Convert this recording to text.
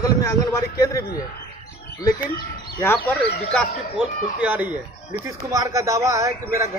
बगल में आंगनबाड़ी केंद्र भी है, लेकिन यहाँ पर विकास की पोल खुलती आ रही है। नीतीश कुमार का दावा है कि मेरा घर।